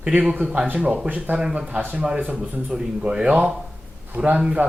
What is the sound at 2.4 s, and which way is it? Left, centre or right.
Speech, right.